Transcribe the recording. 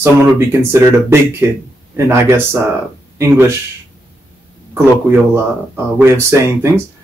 Someone would be considered a big kid in, I guess, English colloquial way of saying things.